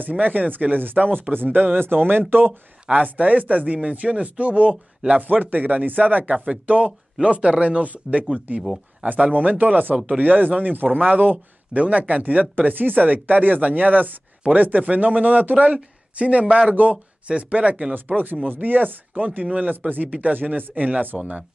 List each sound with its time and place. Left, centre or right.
0.0 s speech: right
2.9 s speech: right
5.2 s speech: right
9.9 s speech: right
10.2 s speech: right
17.9 s speech: right